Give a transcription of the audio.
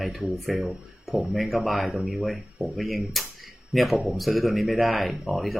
2 fail ผมแม่งก็ buy ตรงนี้เว้ย ผมก็ยัง เนี่ยพอผมซื้อตัวนี้ไม่ได้ออกที่